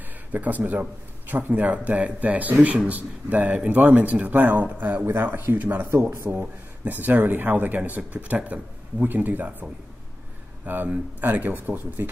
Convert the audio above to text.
That customers are chucking their solutions, their environments into the cloud without a huge amount of thought for necessarily how they're going to protect them. We can do that for you. And again, of course, with